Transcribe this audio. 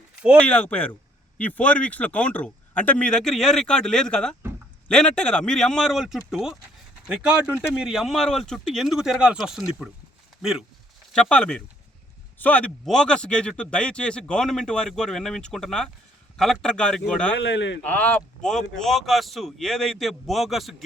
4 లేకపోయారు ఈ 4 వీక్స్లో కౌంటరు. అంటే మీ దగ్గర ఏ రికార్డు లేదు కదా, లేనట్టే కదా. మీరు ఎంఆర్ఓల చుట్టూ రికార్డు ఉంటే మీరు ఎంఆర్ఓల చుట్టూ ఎందుకు తిరగాల్సి వస్తుంది ఇప్పుడు? మీరు చెప్పాలి మీరు. సో అది బోగస్ గెజెట్. దయచేసి గవర్నమెంట్ వారికి కూడా విన్నవించుకుంటున్నా, కలెక్టర్ గారికి కూడా, ఆ బోగస్ ఏదైతే బోగస్.